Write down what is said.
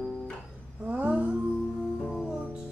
I don't know what to